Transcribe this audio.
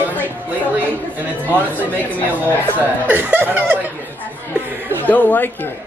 Lately, and it's honestly making me a little upset. I don't like it. Don't like it.